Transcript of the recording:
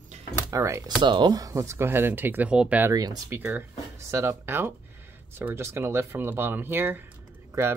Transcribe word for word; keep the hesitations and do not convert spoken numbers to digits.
All right, so let's go ahead and take the whole battery and speaker setup out. So we're just gonna lift from the bottom here, grab